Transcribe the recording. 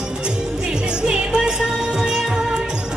दिल में बसाया।